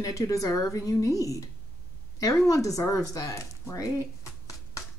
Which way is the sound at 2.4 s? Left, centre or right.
Left.